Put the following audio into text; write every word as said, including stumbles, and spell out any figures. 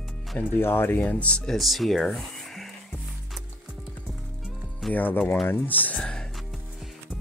And the audience is here. The other ones.